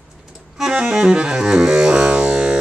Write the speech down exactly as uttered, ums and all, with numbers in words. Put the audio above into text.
(no speech)